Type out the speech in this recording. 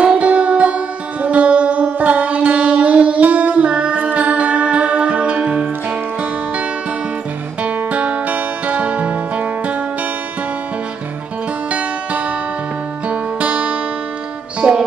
నడువ కృపనీయుమా.